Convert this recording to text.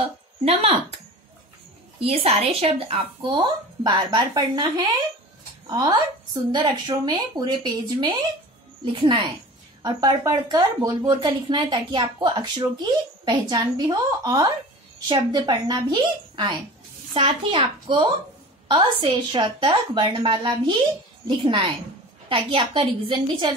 नमक। ये सारे शब्द आपको बार बार पढ़ना है और सुंदर अक्षरों में पूरे पेज में लिखना है और पढ़ पढ़ कर बोल बोल कर लिखना है ताकि आपको अक्षरों की पहचान भी हो और शब्द पढ़ना भी आए। साथ ही आपको अ से श तक वर्णमाला भी लिखना है ताकि आपका रिवीजन भी चल।